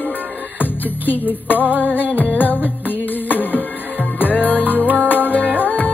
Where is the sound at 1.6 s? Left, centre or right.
Right.